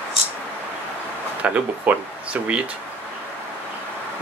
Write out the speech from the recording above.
ถ่ายรูปบุคคล สวีท